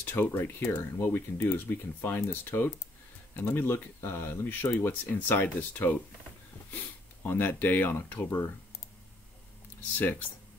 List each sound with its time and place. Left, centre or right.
0.0 s speech: left
5.0 s speech: left
9.9 s speech: left